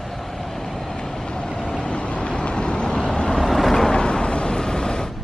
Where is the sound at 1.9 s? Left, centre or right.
Left.